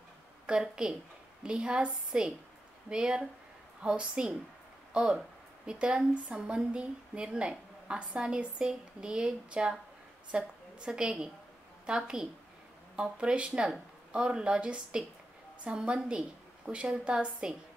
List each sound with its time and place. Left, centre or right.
0.5 s a woman's voice: centre